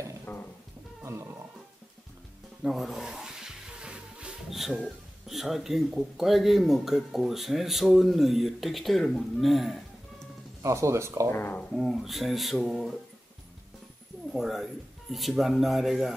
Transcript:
あんのは。だからそう、最近国会議員も結構戦争云々言ってきてるもんね。あ、そうですか。うん、戦争、ほら一番のあれが。